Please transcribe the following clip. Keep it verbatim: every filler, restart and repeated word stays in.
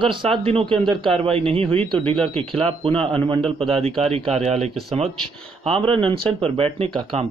अगर सात दिनों के अंदर कार्रवाई नहीं हुई तो डीलर के खिलाफ पुनः अनुमंडल पदाधिकारी कार्यालय के समक्ष आमरण अनशन पर बैठने का काम।